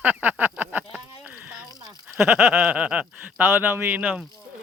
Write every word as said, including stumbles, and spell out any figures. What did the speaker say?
Kaya ngayon, tao na. Tao na umiinom.